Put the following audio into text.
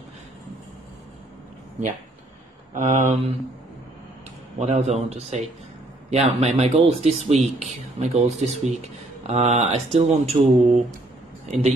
Yeah. What else I want to say? Yeah, my goals this week. I still want to, in the